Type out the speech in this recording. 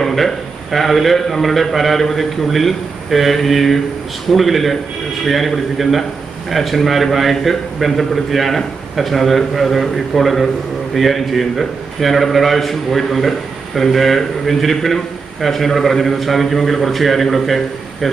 ഉണ്ട്. അതിൽ നമ്മളുടെ പാലാരൂപതയ്ക്കുള്ളിൽ ഈ സ്കൂളുകളിൽ സുറിയാനി പഠിപ്പിക്കുന്ന അച്ഛന്മാരുമായിട്ട് ബന്ധപ്പെടുത്തിയാണ് അച്ഛനത് ഇപ്പോൾ അത് കൈകാര്യം ചെയ്യുന്നത്. ഞാനവിടെ പല പ്രാവശ്യം പോയിട്ടുണ്ട്. അതിന്റെ വെഞ്ചരിപ്പിനും അച്ഛനോട് പറഞ്ഞിരുന്നു, സാധിക്കുമെങ്കിൽ കുറച്ച് കാര്യങ്ങളൊക്കെ.